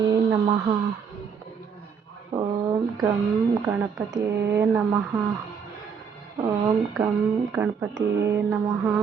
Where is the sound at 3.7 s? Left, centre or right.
Centre.